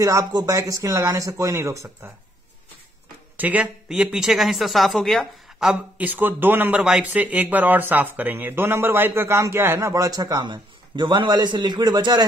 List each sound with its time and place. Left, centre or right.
0.0 s speech: right
3.3 s speech: centre
3.9 s speech: centre
5.9 s speech: right
10.4 s a man's voice: right